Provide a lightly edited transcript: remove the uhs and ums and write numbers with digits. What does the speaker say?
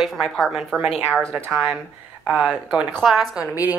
From my apartment for many hours at a time, going to class, going to meetings.